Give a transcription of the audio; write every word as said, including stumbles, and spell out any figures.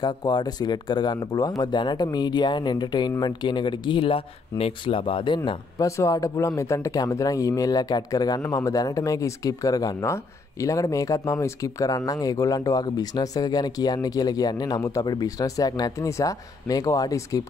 එකක් ඔයාට සිලෙක්ට් කරගන්න පුළුවන්. මම දැනට media and entertainment කියන එකට ගිහිල්ලා next ලබා දෙන්නම්. ඊට පස්සේ ඔයාට පුළුවන් මෙතනට කැමති නම් ඊමේල් එකක් ඇඩ් කරගන්න. මම දැනට මේක ස්කිප් කරගන්නවා. ඊළඟට මේකත් මම ස්කිප් කරන්නම්. ඒගොල්ලන්ට ඔයාගේ බිස්නස් එක ගැන කියන්න කියලා කියන්නේ. නමුත් අපිට බිස්නස් එකක් නැති නිසා මේක ඔයාට ස්කිප්.